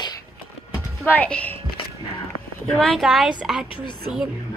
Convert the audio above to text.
But you my guys actually see.